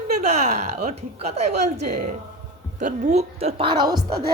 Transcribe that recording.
না, ও ঠিক কথাই বলছে। তোর মুখ, তোর পার অবস্থা দেখ।